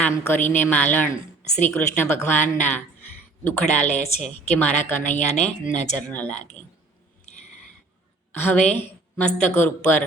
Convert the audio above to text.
આમ કરીને માલણ શ્રી કૃષ્ણ ભગવાનના દુખડા લે છે કે મારા કનૈયાને નજર ન લાગે. હવે મસ્તક ઉપર.